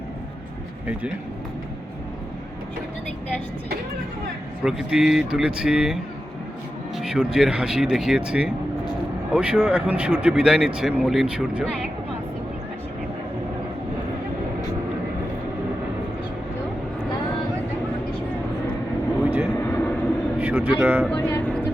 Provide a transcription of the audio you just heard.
এই যে সূর্য দেখতে আসছি। প্রকৃতি তুলেছি, সূর্যের হাসি দেখিয়েছি। অবশ্য এখন সূর্য বিদায় নিচ্ছে, মলিন সূর্য। না, এখনো আছে, ওই পাশে দেখা সূর্য, লাল টকটকে সূর্য। ওই যে সূর্যটা। আরেকটু পরে আর খুঁজে।